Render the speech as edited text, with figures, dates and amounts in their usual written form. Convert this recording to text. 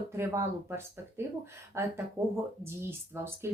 Тривалу перспективу такого дійства, оскільки